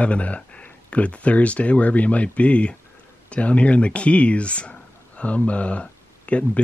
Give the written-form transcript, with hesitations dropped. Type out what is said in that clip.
Having a good Thursday wherever you might be. Down here in the Keys, I'm getting busy.